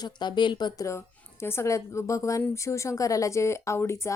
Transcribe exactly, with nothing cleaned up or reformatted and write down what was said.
शकता बेलपत्र, या सगळ्यात भगवान शिवशंकराला जे आवडीचं.